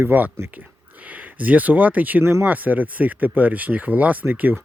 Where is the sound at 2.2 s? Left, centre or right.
Right.